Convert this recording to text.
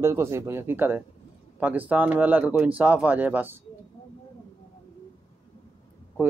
बिल्कुल सही भाई, हकीकत है। पाकिस्तान में अल्लाह अगर कोई इंसाफ आ जाए बस। कोई।